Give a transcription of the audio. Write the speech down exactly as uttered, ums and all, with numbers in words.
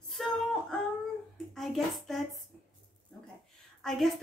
So, um, I guess that's, okay. I guess